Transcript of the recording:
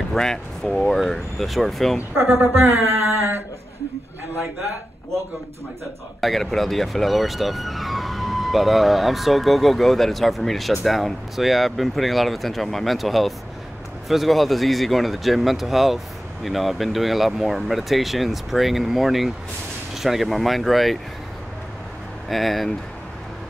Grant for the short film. And like that, welcome to my TED Talk. I gotta put out the FLLR stuff. But I'm so go, go, go that it's hard for me to shut down. So yeah, I've been putting a lot of attention on my mental health. Physical health is easy, going to the gym. Mental health, you know, I've been doing a lot more meditations, praying in the morning, just trying to get my mind right. And